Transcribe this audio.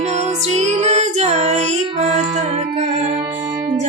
শ্রীল জয় পতাকা।